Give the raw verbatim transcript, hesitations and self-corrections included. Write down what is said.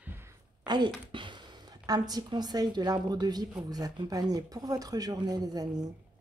Allez, un petit conseil de l'arbre de vie pour vous accompagner pour votre journée, les amis.